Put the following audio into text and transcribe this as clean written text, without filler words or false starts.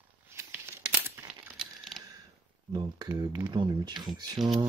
Donc bouton de multifonction.